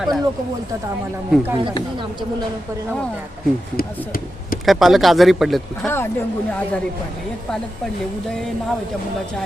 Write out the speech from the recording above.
पण लोक बोलतात आम्हाला, मग काय करणार? आमच्या मुलांवर परिणाम होतोय आता. असं. काय पालक आजारी पडलेत का? हा, डेंग्यूने आजारी पडले, एक पालक पडले, उदय नाव आहे त्या मुलाच्या.